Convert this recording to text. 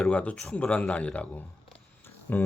가도 충분한 난이라고.